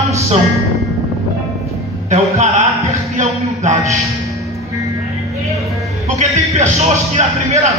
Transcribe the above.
Unção, é o caráter e a humildade. Porque tem pessoas que à primeira